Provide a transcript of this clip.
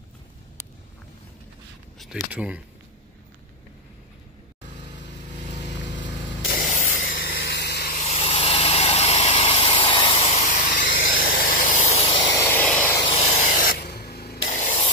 Stay tuned.